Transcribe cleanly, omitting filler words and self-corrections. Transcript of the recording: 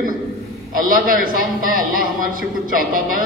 अल्लाह का एहसान था, अल्लाह हमारे से कुछ चाहता था।